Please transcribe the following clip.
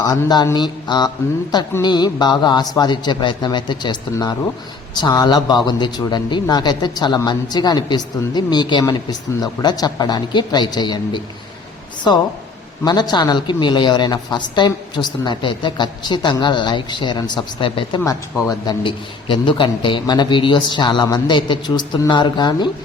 అందాన్ని అంతటినీ బాగా ఆస్వాదించే ప్రయత్నం అయితే చేస్తున్నారు. చాలా బాగుంది చూడండి. నాకైతే చాలా మంచిగా అనిపిస్తుంది. మీకేమనిపిస్తుందో కూడా చెప్పడానికి ట్రై చేయండి. సో మన ఛానల్కి మీలో ఎవరైనా ఫస్ట్ టైం చూస్తున్నట్టయితే ఖచ్చితంగా like, share and subscribe అయితే మర్చిపోవద్దండి. ఎందుకంటే మన వీడియోస్ చాలామంది అయితే చూస్తున్నారు కానీ.